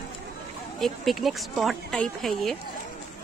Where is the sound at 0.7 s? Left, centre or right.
Centre.